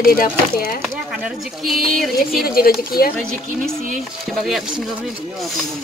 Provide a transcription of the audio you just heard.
Dia dapat ya. Ya, karena rezeki, Iya sih, rezeki ya. Rezeki ini sih. Coba lihat, bismillahirrahmanirrahim.